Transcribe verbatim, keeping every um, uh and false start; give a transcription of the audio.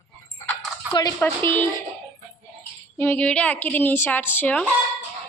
ಕೋಳಿ ಪಪ್ಪಿ. ನಿಮಗೆ ವಿಡಿಯೋ ಹಾಕಿದ್ದೀನಿ ಶಾರ್ಟ್ಸು.